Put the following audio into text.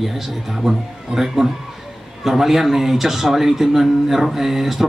Ez? Eta, bueno, horrek, bueno, normalian itsaso zabalen egiten duen.